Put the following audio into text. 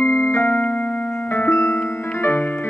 (no speech)